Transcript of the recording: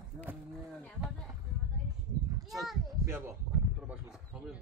بیا با. برو باش.